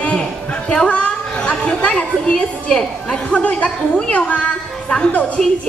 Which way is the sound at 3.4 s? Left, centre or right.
Left.